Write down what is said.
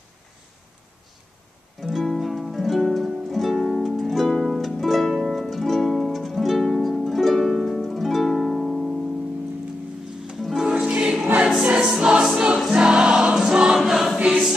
Good King Wenceslas looked out on the feast.